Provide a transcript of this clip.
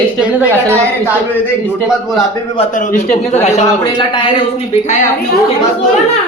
Stepney तो tyre है, चालू है, देख, झूठ मत बोल, अभी भी बता रहा हूँ तेरे को। स्टेपनी तो घाशाला. वापरेला टायर है, उसने बिठाया अपने उसके। मत बोल।